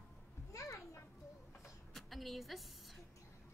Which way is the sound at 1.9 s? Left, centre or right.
Centre.